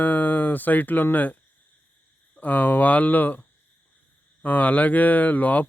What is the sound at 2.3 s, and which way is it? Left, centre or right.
Speech, left.